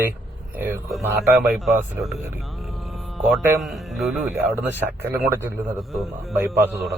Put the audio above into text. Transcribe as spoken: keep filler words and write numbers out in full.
നാട്ടകം ബൈപ്പാസിലോട്ട് കയറി. കോട്ടയം ലുലുവില്ല, അവിടുന്ന് ശക്കലം കൂടെ ചെല്ലുന്നിടത്ത് നിന്ന് ബൈപ്പാസ് തുടങ്ങും.